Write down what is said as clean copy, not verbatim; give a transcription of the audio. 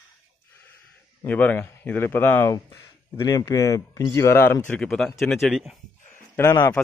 இங்கே பாருங்கள், இதில் இப்போ தான் இதுலேயும் பிஞ்சு வர ஆரம்பிச்சிருக்கு. இப்போ தான் சின்ன செடி. ஏன்னா நான்